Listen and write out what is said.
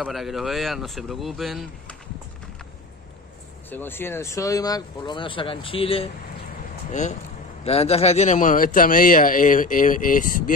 Para que los vean, no se preocupen. Se consiguen en Sodimac, por lo menos acá en Chile. La ventaja que tiene, bueno, esta medida es bien.